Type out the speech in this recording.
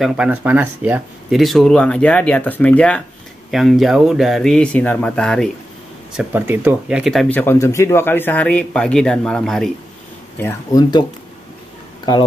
Yang panas-panas ya. Jadi suhu ruang aja di atas meja yang jauh dari sinar matahari. Seperti itu ya. Kita bisa konsumsi 2 kali sehari, pagi dan malam hari. Ya, untuk kalau